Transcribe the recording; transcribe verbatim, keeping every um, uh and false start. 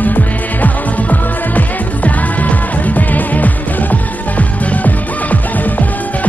Muero por besarte.